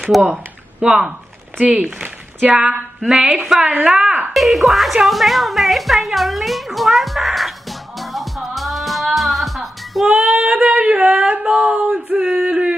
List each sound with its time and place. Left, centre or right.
0.1 s speech: centre
0.8 s a woman's voice: centre
3.8 s a sound: centre
4.3 s speech: centre
8.0 s music: centre
10.0 s female singing: right
11.3 s a sound: right
12.2 s male singing: centre